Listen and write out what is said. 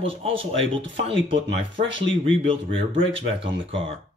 I was also able to finally put my freshly rebuilt rear brakes back on the car.